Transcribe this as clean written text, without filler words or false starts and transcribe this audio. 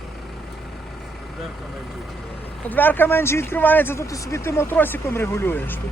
Дверка менше. Та дверка менше відкривається, то ти собі тим тросиком регулюєш.